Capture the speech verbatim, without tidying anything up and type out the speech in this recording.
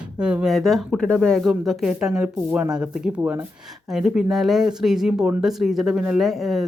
വേദ കുട്ടിയുടെ ബാഗും ഇതൊക്കെ ആയിട്ട് അങ്ങനെ പോവുകയാണ്, അകത്തേക്ക് പോവുകയാണ്. അതിന്റെ പിന്നാലെ ശ്രീജിയും പോകുന്നുണ്ട്. ശ്രീജിയുടെ പിന്നാലെ.